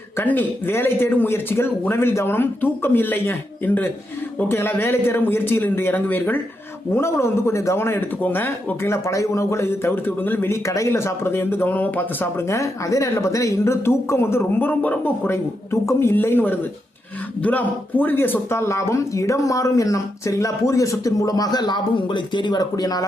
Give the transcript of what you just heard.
கன்னி, வேலை தேடும் முயற்சிகள், உணவில் கவனம், தூக்கம் இல்லைங்க இன்று. ஓகேங்களா? வேலை தேடும் முயற்சிகள் இன்று இறங்குவீர்கள். உணவுல வந்து கொஞ்சம் கவனம் எடுத்துக்கோங்க. ஓகேங்களா? பழைய உணவுகளை இது தவிர்த்து விடுங்கள். வெளி கடைகளில் சாப்பிட்றதை வந்து கவனமாக பார்த்து சாப்பிடுங்க. அதே நேரத்தில் பார்த்தீங்கன்னா இன்று தூக்கம் வந்து ரொம்ப ரொம்ப ரொம்ப குறைவு, தூக்கம் இல்லைன்னு வருது. துலாம், பூர்வீக சொத்தால் லாபம், இடம் மாறும் எண்ணம். சரிங்களா? பூர்வீக சொத்தின் மூலமாக லாபம் உங்களை தேடி வரக்கூடிய நாளாக.